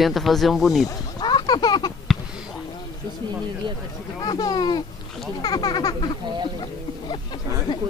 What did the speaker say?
Tenta fazer um bonito. Esse menino ali é parecido com aquele do Micaela.